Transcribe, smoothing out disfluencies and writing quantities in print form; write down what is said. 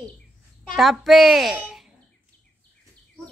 தப்பு.